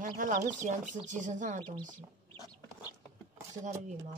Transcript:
看它老是喜欢吃鸡身上的东西，吃它的羽毛。